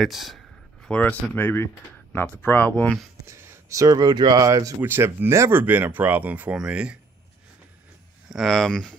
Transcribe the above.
It's fluorescent maybe, not the problem. Servo drives, which have never been a problem for me.